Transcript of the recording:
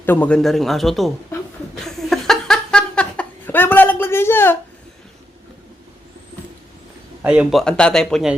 Ito, maganda ring aso to. Uy, malalaglag na siya. Ayun po, ang tatay po niya.